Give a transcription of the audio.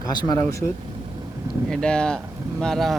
ঘাস মারা ওষুধ, এটা মারা।